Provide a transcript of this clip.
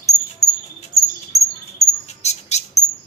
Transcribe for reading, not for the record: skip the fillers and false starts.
(no speech)